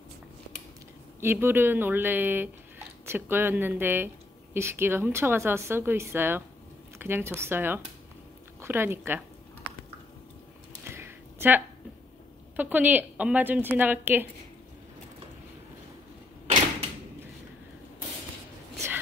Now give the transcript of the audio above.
이불은 원래 제 거였는데 이 새끼가 훔쳐가서 쓰고 있어요. 그냥 줬어요. 쿨하니까. 자, 팝콘이 엄마 좀 지나갈게. 자.